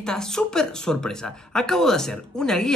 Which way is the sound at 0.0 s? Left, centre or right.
Centre.